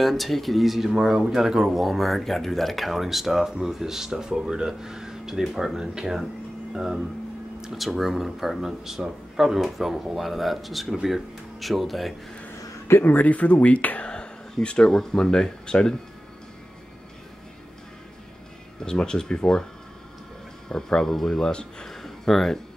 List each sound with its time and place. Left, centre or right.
0.0 s speech: centre
1.7 s speech: centre
13.0 s speech: left
14.1 s a sound: left
14.9 s speech: centre
18.8 s speech: centre
20.6 s speech: centre
21.5 s speech: left
21.8 s a sound: centre